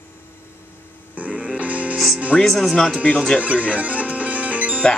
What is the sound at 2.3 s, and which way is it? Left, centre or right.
Speech, centre.